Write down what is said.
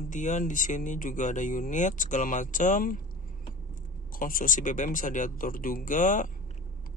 Kemudian di sini juga ada unit segala macam. Konsumsi BBM bisa diatur juga.